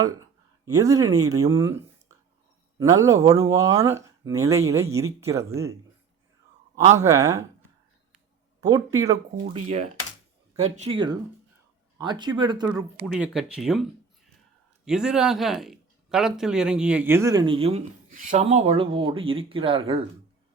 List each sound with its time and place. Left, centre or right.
0.6 s speech: centre
6.9 s speech: centre
8.6 s speech: centre
9.5 s speech: right
13.1 s speech: centre
14.8 s speech: centre; by 20.0 s right